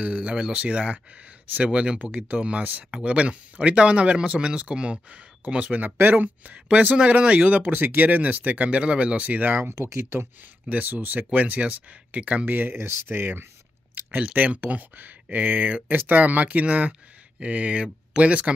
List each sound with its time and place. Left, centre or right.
0.0 s speech: right
9.8 s speech: right
10.7 s speech: right
12.4 s speech: right
12.7 s speech: right
13.9 s speech: right